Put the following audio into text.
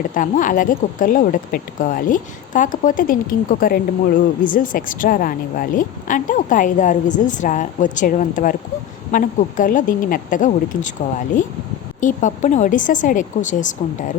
పెడతామో అలాగే కుక్కర్లో ఉడకపెట్టుకోవాలి. కాకపోతే దీనికి ఇంకొక 2-3 విజిల్స్ ఎక్స్ట్రా రానివ్వాలి. అంటే ఒక 5-6 విజిల్స్ వచ్చేంత వరకు మనం కుక్కర్లో దీన్ని మెత్తగా ఉడికించుకోవాలి. ఈ పప్పును ఒడిస్సా సైడ్ ఎక్కువ చేసుకుంటారు.